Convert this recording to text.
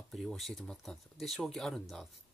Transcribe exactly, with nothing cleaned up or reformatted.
プリを教えてもらったんですよ。で、将棋あるんだっつっ